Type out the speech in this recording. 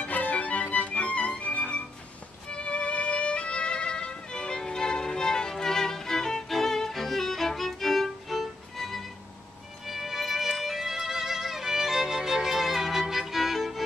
(no speech)